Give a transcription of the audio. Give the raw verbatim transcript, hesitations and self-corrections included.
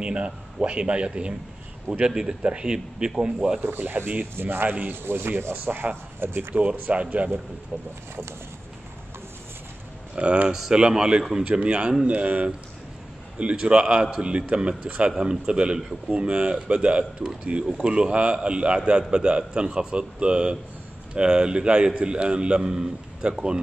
وحمايتهم. أجدد الترحيب بكم وأترك الحديث لمعالي وزير الصحة الدكتور سعد جابر. تفضل تفضل. السلام عليكم جميعا. الإجراءات اللي تم اتخاذها من قبل الحكومة بدأت تؤتي أكلها، الأعداد بدأت تنخفض، لغاية الآن لم تكن.